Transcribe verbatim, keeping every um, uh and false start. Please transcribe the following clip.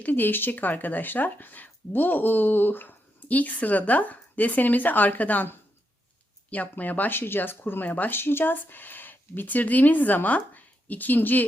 Değişecek arkadaşlar. Bu ilk sırada desenimizi arkadan yapmaya başlayacağız, kurmaya başlayacağız. Bitirdiğimiz zaman ikinci